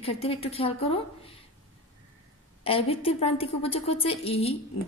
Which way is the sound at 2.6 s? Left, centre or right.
Centre.